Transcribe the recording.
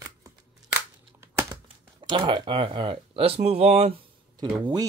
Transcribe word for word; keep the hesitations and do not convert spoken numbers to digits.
All right, all right, all right. Let's move on to the Wii.